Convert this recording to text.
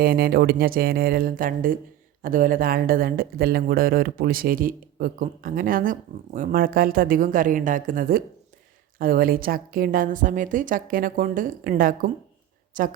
ഒടിഞ്ഞ ചേനയിലെല്ലാം തണ്ട്, അതുപോലെ താളിന്റെ തണ്ട്, ഇതെല്ലാം കൂടെ ഓരോരോ പുളിശ്ശേരി വെക്കും. അങ്ങനെയാണ് മഴക്കാലത്ത് അധികവും കറി ഉണ്ടാക്കുന്നത്. അതുപോലെ ഈ ചക്ക ഉണ്ടാകുന്ന സമയത്ത് ചക്കേനെ കൊണ്ട് ഉണ്ടാക്കും. ചക്ക.